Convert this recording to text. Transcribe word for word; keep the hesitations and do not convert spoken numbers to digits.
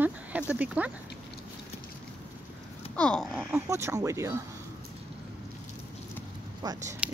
Have the big one. Oh, what's wrong with you? What?